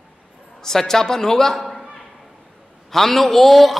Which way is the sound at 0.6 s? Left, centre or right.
Centre.